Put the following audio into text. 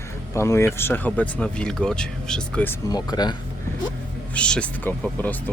Panuje wszechobecna wilgoć, wszystko jest mokre. Wszystko po prostu.